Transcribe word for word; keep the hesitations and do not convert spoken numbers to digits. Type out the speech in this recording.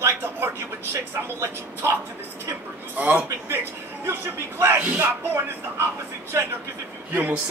Like to argue with chicks, I'm gonna let you talk to this timber, you Oh. stupid bitch. You should be glad you're not born as the opposite gender, because if you He almost